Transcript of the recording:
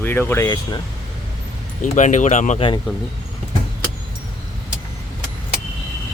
Video కూడా చేసిన. ఈ బండి కూడా అమ్మకానికి ఉంది.